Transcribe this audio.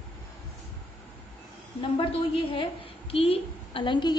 Number 2 ये है कि हालांकि।